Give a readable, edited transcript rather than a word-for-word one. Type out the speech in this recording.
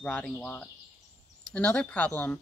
rotting log. Another problem